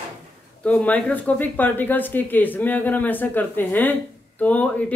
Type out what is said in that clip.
तो microscopic particles के case में अगर हम ऐसा करते हैं तो इट